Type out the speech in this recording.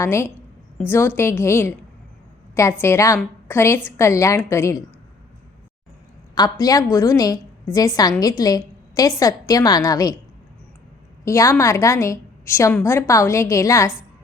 जो ते घेईल त्याचे राम खरेच कल्याण करील. आपल्या गुरूने जे सांगितले ते सत्य मानावे. या मार्गाने 100 पावले गेलास.